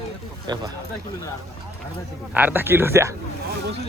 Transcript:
हे पहा. अर्धा किलो द्या.